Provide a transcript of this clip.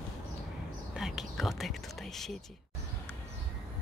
Taki kotek tutaj siedzi.